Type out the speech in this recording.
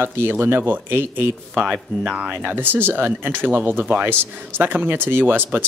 The Lenovo A859. Now this is an entry-level device. It's not coming here to the US, but it's